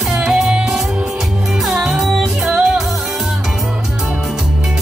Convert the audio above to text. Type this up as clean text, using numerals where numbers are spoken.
Hey, I'm yours.